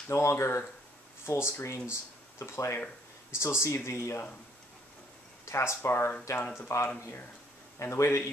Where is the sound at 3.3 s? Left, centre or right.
Left.